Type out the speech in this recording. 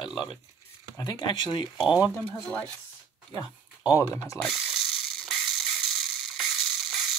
I love it. I think actually all of them has lights. Yeah, all of them has lights.